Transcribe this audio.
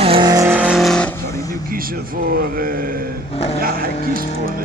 Zou hij nu kiezen voor... Ja, hij kiest voor de